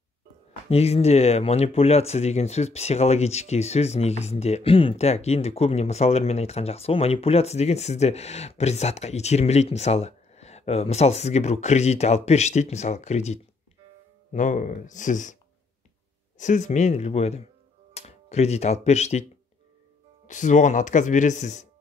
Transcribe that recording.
Негізінде манипуляция деген сөз психологический сөз негізінде. Так, енді көбіне мысалдармен айтқан жақсы ғой. Манипуляция деген сізді бір затқа итермелейді. Мысалы, сізге біреу кредит алып берші дейді, мысалы, кредит. Но сіз, мен, любой адам кредит алып берші дейді, сіз оған отказ бересіз.